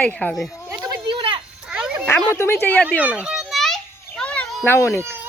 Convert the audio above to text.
খাবে। আম্মু তুমি চাইয়া দিও না, না অনেক।